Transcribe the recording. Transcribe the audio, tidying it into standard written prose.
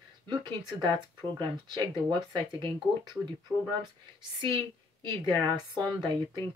Look into that program, check the website again, go through the programs, see if there are some that you think